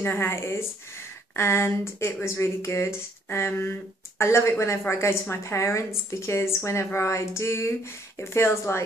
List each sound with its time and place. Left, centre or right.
0.0 s speech: left